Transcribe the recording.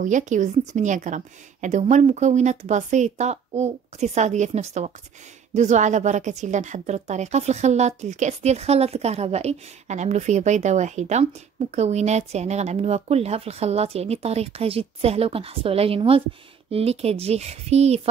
كيوزن 8 غرام. هادو هما المكونات، بسيطة واقتصادية في نفس الوقت. دوزو على بركة الله نحضروا الطريقة. في الخلاط، الكاس ديال الخلاط الكهربائي غنعملوا فيه بيضة واحدة، مكونات يعني غنعملوها كلها في الخلاط، يعني طريقه جد سهلة وكنحصلوا على جينواز اللي كتجي خفيفة.